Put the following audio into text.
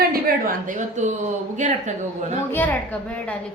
ಬೇಡವಾ ಅಂತ ಇವತ್ತು ಮುಗೇರಟ್ಟಗೆ ಹೋಗೋಣ. ಮುಗೇರಡ್ಕ ಬೇಡ, ಅಲ್ಲಿ.